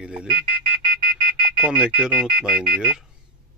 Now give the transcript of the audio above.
Gelelim. Konnektörü unutmayın diyor.